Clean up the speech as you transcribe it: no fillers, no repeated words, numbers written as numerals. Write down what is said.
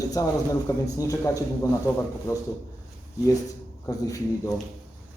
Cała rozmiarówka, więc nie czekacie długo na towar, po prostu jest w każdej chwili do